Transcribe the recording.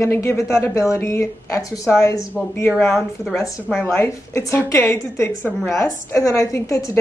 Gonna give it that ability. Exercise will be around for the rest of my life. It's okay to take some rest. And then I think that today